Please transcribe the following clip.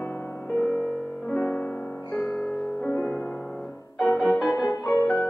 (no speech)